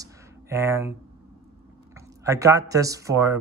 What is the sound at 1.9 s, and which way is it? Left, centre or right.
Speech, centre.